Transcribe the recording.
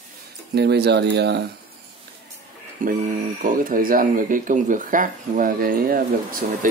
Nên bây giờ thì mình có cái thời gian về cái công việc khác và cái việc sửa máy tính.